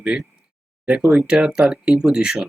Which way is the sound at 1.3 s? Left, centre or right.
Centre.